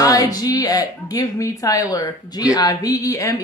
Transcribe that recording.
IG at Give Me Tyler. GIVEMETYLER.